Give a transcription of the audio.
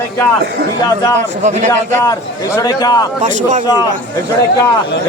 টাকা, 2000, 2000, 100 টাকা, 100 টাকা।